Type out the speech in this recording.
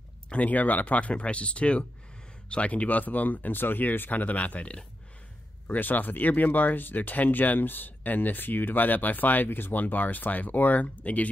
And then here I've got approximate prices too, so I can do both of them. And so here's kind of the math I did. We're gonna start off with Eridium bars. They're 10 gems, and if you divide that by 5, because one bar is 5 ore, it gives you